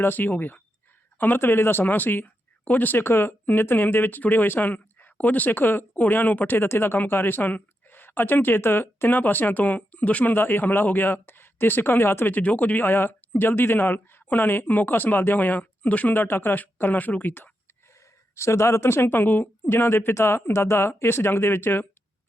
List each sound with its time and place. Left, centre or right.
0.0 s speech: left
18.3 s speech: left
19.6 s speech: left